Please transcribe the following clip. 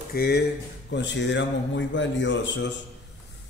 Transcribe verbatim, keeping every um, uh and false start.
Que consideramos muy valiosos.